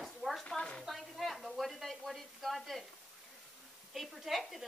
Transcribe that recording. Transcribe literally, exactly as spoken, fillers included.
The worst possible thing could happen. But what did they? What did God do? He protected them.